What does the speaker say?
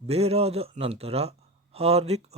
ಬೇರಾದ ನಂತರ ಹಾರ್ದಿಕ್.